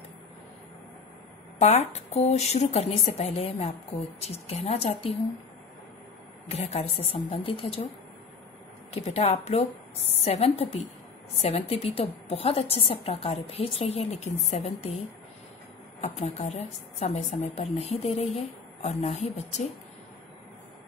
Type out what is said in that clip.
पाठ को शुरू करने से पहले मैं आपको एक चीज कहना चाहती हूँ, गृह कार्य से संबंधित है जो, कि बेटा आप लोग सेवन्थ बी तो बहुत अच्छे से अपना कार्य भेज रही है, लेकिन सेवन्थ ए अपना कार्य समय समय पर नहीं दे रही है और ना ही बच्चे।